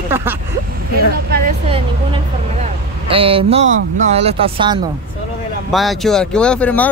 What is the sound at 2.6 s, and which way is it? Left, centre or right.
Speech, centre.